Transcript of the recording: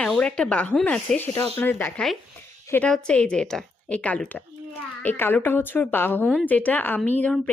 হ্যাঁ, ওর একটা বাহন আছে, সেটাও আপনাদের দেখাই। সেটা হচ্ছে এই যে এটা, এই কালোটা। এই কালোটা হচ্ছে ওর বাহন, যেটা আমি যখন